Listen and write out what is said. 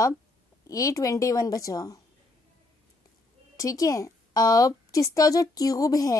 अब ये 21 बचा, ठीक है। अब किसका जो क्यूब है।